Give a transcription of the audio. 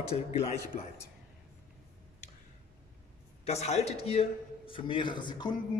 Gleich bleibt. Das haltet ihr für mehrere Sekunden.